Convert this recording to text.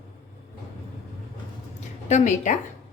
ટમેટાં.